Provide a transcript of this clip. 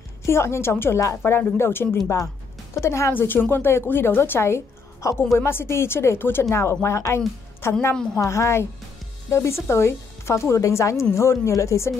khi họ nhanh chóng trở lại và đang đứng đầu trên đỉnh bảng. Tottenham dưới trướng Conte cũng thi đấu rất cháy. Họ cùng với Man City chưa để thua trận nào ở ngoại hạng Anh, thắng 5 hòa 2. Derby sắp tới, pháo thủ được đánh giá nhỉnh hơn nhờ lợi thế sân.